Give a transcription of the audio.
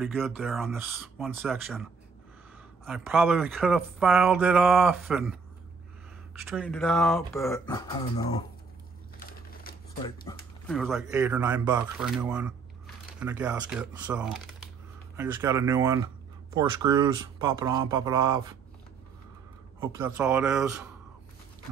Good there on this one section. I probably could have filed it off and straightened it out, but I don't know. It's like, I think it was like $8 or $9 for a new one and a gasket. So I just got a new one, 4 screws, pop it on, pop it off. Hope that's all it is.